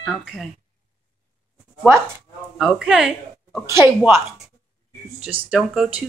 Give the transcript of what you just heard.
Okay. What? Okay. Okay, what? Just don't go too